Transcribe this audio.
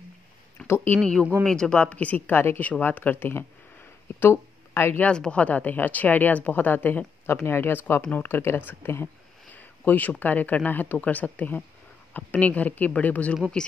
तो इन योगों में जब आप किसी कार्य की शुरुआत करते हैं, एक तो आइडियाज़ बहुत आते हैं, अच्छे आइडियाज़ बहुत आते हैं, अपने आइडियाज़ को आप नोट करके रख सकते हैं। कोई शुभ कार्य करना है तो कर सकते हैं। अपने घर के बड़े बुजुर्गों की।